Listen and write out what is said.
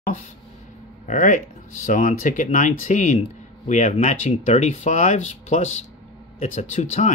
All right, so on ticket 19, we have matching 35s plus it's a 2 times.